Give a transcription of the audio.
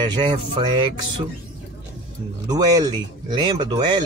Já é reflexo do L. Lembra do L?